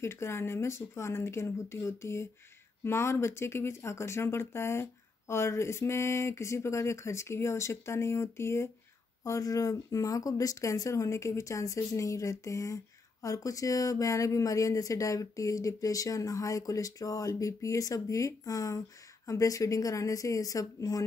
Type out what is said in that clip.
Feed कराने में सुख आनंद की अनुभूति होती है। माँ और बच्चे के बीच आकर्षण बढ़ता है और इसमें किसी प्रकार के खर्च की भी आवश्यकता नहीं होती है और माँ को ब्रेस्ट कैंसर होने के भी चांसेस नहीं रहते हैं। और कुछ भयानक बीमारियाँ जैसे diabetes, depression, high cholesterol, BP, ये सब भी ब्रेस्ट फीडिंग कराने से ये सब होने।